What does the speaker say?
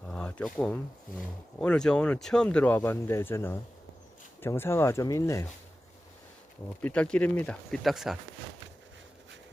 조금 오늘 처음 들어와 봤는데 저는 경사가 좀 있네요. 삐딱길입니다. 삐딱산.